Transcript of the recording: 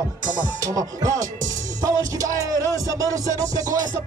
Calma, calma, ah. Falando que dá herança, mano, cê não pegou essa.